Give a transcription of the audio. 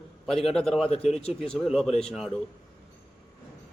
10 గంటల తర్వాత తెరిచి తీసుకుపోయి లోపలేసినాడు.